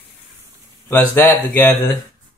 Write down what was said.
Plus that together.